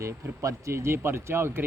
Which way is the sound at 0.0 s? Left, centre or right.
Right.